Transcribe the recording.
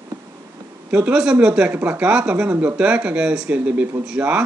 Então eu trouxe a biblioteca para cá, tá vendo a biblioteca HSQLDB.jar?